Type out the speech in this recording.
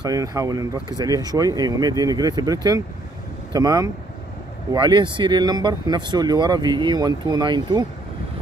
خلينا نحاول نركز عليها شوي. أيوه، made in Great Britain، تمام. وعليه ال serial number نفسه اللي ورا VE 1292.